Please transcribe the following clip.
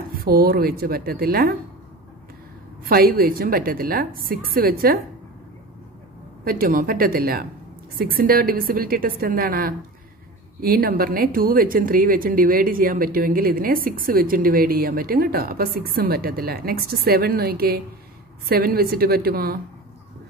4 വെച്ച് പറ്റത്തില്ല, 5 വെച്ചും പറ്റത്തില്ല. 6 വെച്ച് പറ്റുമോ? പറ്റത്തില്ല. 6-ന്റെ ഡിവിസിബിലിറ്റി ടെസ്റ്റ് എന്താണ്? ഈ നമ്പറിനെ 2 വെച്ചും 3 വെച്ചും ഡിവൈഡ് ചെയ്യാൻ പറ്റുമെങ്കിൽ ഇതിനെ 6 വെച്ചും ഡിവൈഡ് ചെയ്യാൻ പറ്റും കേട്ടോ. അപ്പോൾ 6ഉം പറ്റത്തില്ല. നെക്സ്റ്റ് 7 നോക്കിയേ, 7 വെച്ചിട്ട് പറ്റുമോ?